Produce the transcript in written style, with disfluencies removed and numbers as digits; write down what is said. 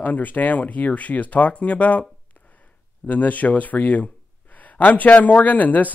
Understand what he or she is talking about, then this show is for you. I'm Chad Morgan, and this